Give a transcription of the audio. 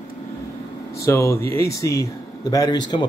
So the AC, the batteries come